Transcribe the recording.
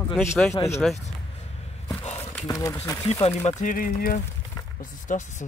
Nicht schlecht, nicht schlecht. Gehen wir mal ein bisschen tiefer in die Materie hier. Was ist das? Das sind